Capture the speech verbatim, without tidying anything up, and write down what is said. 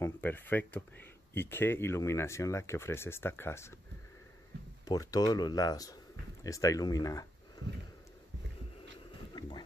Perfecto. Y qué iluminación la que ofrece esta casa. Por todos los lados está iluminada. Bueno.